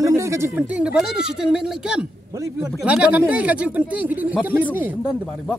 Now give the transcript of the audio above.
Ym dei ka jingpyntieng de balei de shiteng miet leit kem. Lada kam dei ka jingpyntieng phi dei leit kem mynsngi.